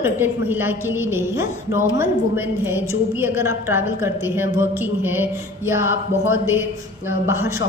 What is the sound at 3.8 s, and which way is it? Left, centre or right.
Speech, left.